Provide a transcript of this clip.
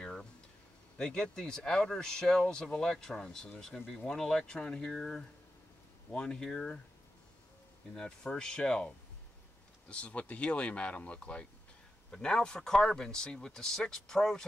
Here, they get these outer shells of electrons. So there's going to be one electron here, one here, in that first shell. This is what the helium atom looked like. But now for carbon, see, with the 6 protons.